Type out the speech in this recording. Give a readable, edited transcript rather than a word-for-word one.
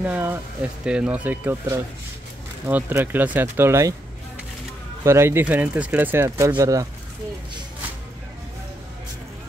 No sé qué otra clase de atol hay. Pero hay diferentes clases de atol, ¿verdad? Sí.